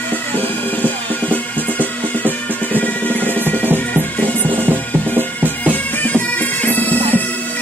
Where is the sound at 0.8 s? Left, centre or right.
Left.